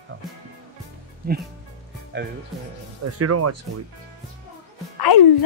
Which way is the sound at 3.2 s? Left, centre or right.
Right.